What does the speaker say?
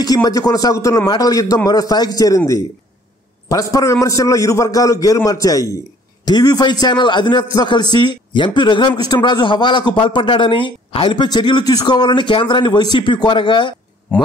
మధ్య కొనసాగుతున్న మాటల యుద్ధం మరో స్థాయికి చేరింది. పరస్పర విమర్శల్లో ఇరు వర్గాలు గేరు మార్చాయి. TV5 channel అధినేతతో కలిసి ఎంపీ రఘురామకృష్ణంరాజు హవాలాకు పాల్పడ్డాడని, ఆయనపై చర్యలు తీసుకోవాలని కేంద్రాన్ని వైసీపీ కోరగా,